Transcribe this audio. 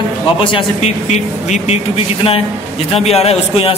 वापस यहाँ से peak peak V peak to peak कितना है, जितना भी आ रहा है उसको यहाँ।